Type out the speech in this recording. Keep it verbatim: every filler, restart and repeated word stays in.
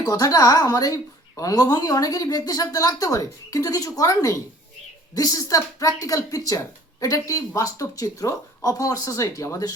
কথাটা আমার এই অঙ্গভঙ্গি অনেকেরই ব্যক্তি স্বার্থে লাগতে পারে, কিন্তু কিছু করার নেই। This is the practical picture. এটা একটি বাস্তব চিত্র of our society, আমাদের।